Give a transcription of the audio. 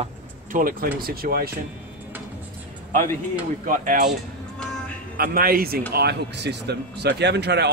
Toilet cleaning situation. Over here we've got our amazing iHook system. So if you haven't tried our